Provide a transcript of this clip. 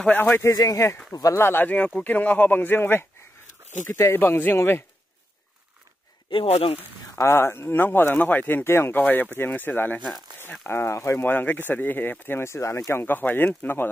Hoi, ahoi thei jeng he. Val la la jeng, Kuki nung a ho bang jeng ve. Kuki te i bang jeng ve. Eiho jong, nangho jong nahoi thei in, kei jong kahoi, Pathen lungset jal in. Hoimo jong kakisa di he, Pathen lungset jal in kei jong kahoi in, nangho.